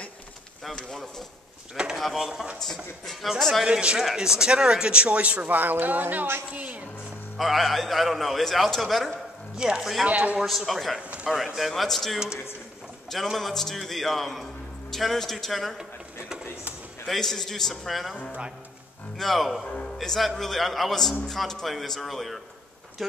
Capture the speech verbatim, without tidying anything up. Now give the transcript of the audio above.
That would be wonderful. And then we'll have all the parts. How exciting Is that a good is that? Is tenor a good choice for violin range? Oh, no, I can't. All right, I, I, I don't know. Is alto better? For you? Yes, alto or soprano. Okay. All right. Then let's do, gentlemen, let's do the um, tenors do tenor. Basses do soprano. Right. No. Is that really, I, I was contemplating this earlier.